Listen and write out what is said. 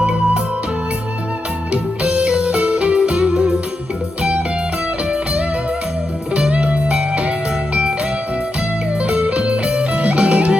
(no speech)